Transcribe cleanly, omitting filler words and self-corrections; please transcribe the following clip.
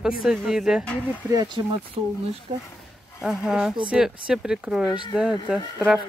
Посадили. Или прячем от солнышка. Ага, все прикроешь, да? Это травка.